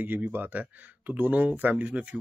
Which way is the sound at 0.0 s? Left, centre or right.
Right.